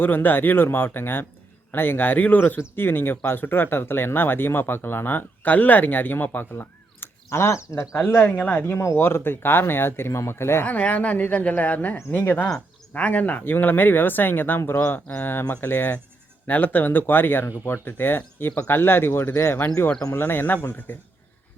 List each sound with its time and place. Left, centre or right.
0.0 s speech: left
8.6 s speech: left
10.1 s speech: left
10.7 s speech: left
13.4 s speech: left